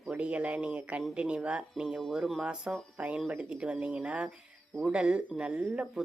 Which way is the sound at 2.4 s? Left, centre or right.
Right.